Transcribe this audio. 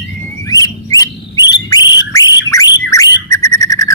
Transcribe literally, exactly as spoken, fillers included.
(no speech)